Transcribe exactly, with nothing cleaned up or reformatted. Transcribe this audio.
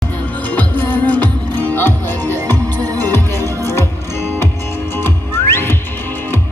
Now, will I remember all I've done to we came from?